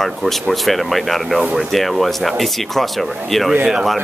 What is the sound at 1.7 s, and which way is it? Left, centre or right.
Speech, centre.